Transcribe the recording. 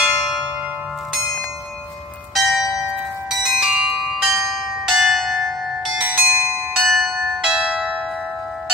(no speech)